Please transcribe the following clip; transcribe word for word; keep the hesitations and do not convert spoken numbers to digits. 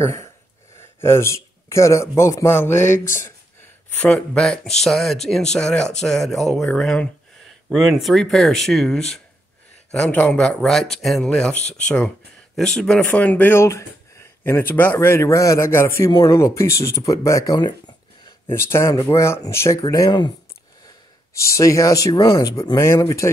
Has cut up both my legs, front, back, and sides, inside, outside, all the way around. Ruined three pair of shoes, and I'm talking about rights and lefts. So this has been a fun build, and it's about ready to ride. I got a few more little pieces to put back on it. It's time to go out and shake her down, see how she runs. But man, let me tell you.